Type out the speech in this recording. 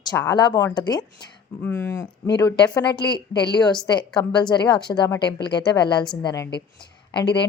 చాలా బాగుంటుంది. మీరు డెఫినెట్లీ ఢిల్లీ వస్తే కంపల్సరీగా అక్షరధామ టెంపుల్కి అయితే వెళ్ళాల్సిందేనండి. అండ్ ఇదేంటంటే.